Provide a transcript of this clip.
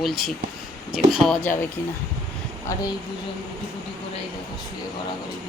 বলছি যে খাওয়া যাবে কি না। আর এই দুজন গুটি গুটি করে এই দেখো শুয়ে গড়াগড়ি।